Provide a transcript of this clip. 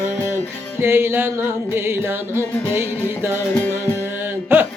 Leylanam, Leylanam, Leyli darman.